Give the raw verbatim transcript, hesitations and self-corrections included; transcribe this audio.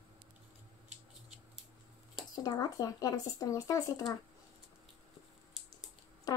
Сюда Латвия, рядом с Эстонией. Осталась Литва.